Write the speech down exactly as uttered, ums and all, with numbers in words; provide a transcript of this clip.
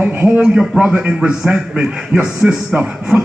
Don't hold your brother in resentment, your sister.